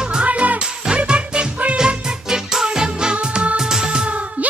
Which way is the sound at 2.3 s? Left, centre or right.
Centre.